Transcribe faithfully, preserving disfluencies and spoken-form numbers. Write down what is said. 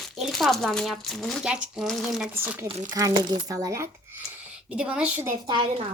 Elif ablam yaptı bunu. Gerçekten ona yeniden teşekkür ederim karne hediyesi alarak. Bir de bana şu defterden aldı.